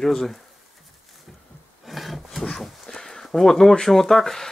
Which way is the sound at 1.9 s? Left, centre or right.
Centre.